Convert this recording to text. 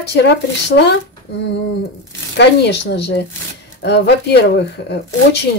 Вчера пришла, конечно же, во-первых, очень